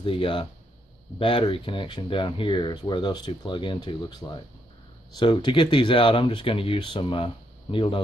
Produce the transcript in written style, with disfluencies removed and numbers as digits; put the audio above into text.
The battery connection down here is where those two plug into, looks like. So to get these out, I'm just going to use some needlenose